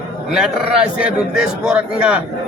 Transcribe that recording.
Letter రాసేది ఉద్దేశపూర్వకంగా.